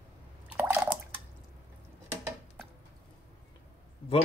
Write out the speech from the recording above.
Vamos.